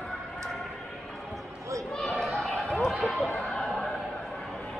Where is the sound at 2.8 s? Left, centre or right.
Centre.